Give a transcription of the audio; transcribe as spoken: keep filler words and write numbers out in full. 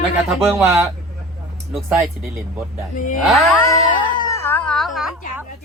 แล้วก็ถ้าเบิ่งว่า ลูกไส้สิได้เล่นบทใด นี่ อ้า เอาเอาเอา